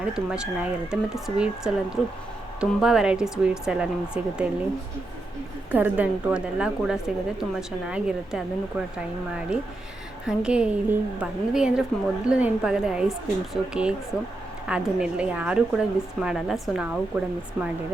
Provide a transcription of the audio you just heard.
ತುಂಬ ಚೆನ್ನಾಗಿರುತ್ತೆ. ಮತ್ತು ಸ್ವೀಟ್ಸಲ್ಲಂತೂ ತುಂಬ ವೆರೈಟಿ ಸ್ವೀಟ್ಸ್ ಎಲ್ಲ ನಿಮ್ಗೆ ಸಿಗುತ್ತೆ ಇಲ್ಲಿ. ಕರದಂಟು ಅದೆಲ್ಲ ಕೂಡ ಸಿಗುತ್ತೆ, ತುಂಬ ಚೆನ್ನಾಗಿರುತ್ತೆ. ಅದನ್ನು ಕೂಡ ಟ್ರೈ ಮಾಡಿ. ಹಾಗೆ ಇಲ್ಲಿ ಬಂದ್ವಿ ಅಂದರೆ ಮೊದಲು ನೆನಪಾಗೋದೆ ice creams, cakes. ಅದನ್ನೆಲ್ಲ ಯಾರೂ ಕೂಡ ಮಿಸ್ ಮಾಡಲ್ಲ. ಸೊ ನಾವು ಕೂಡ ಮಿಸ್ ಮಾಡಲಿಲ್ಲ.